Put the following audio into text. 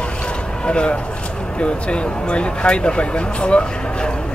र त्यो चाहिँ मैले थाहै नपाइकन अब।